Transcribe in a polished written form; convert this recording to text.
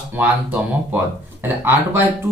ওয়ানতম পদ। তাহলে 8/2।